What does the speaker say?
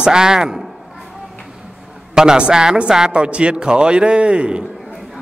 ស្អាត ប៉ុន្តែស្អាតហ្នឹងស្អាតតជាតិក្រោយទេ។